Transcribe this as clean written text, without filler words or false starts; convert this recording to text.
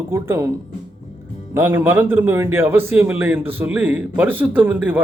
கூட்டம் நாங்கள் மனம் திரும்ப வேண்டிய அவசியம் இல்லை என்று சொல்லி பரிசுத்தமின்றி.